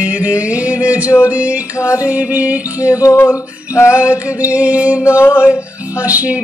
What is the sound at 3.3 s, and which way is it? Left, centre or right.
Male singing, left.